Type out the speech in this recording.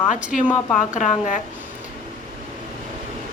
ஆச்சரியமாக பார்க்குறாங்க.